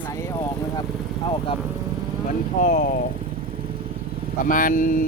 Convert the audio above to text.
ไหลออกนะครับ เข้ากับ เหมือนท่อ ประมาณ